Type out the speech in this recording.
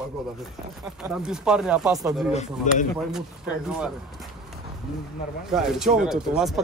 Там без парня опасно двигаться. Да, не поймут продюсеры. Кайф, что вы тут? У вас